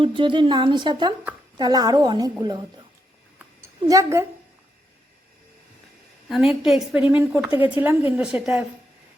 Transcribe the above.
দুধ যদি না মেশাতাম তাহলে আরও অনেকগুলো হতো। যাক, আমি একটু এক্সপেরিমেন্ট করতে গেছিলাম, কিন্তু সেটা।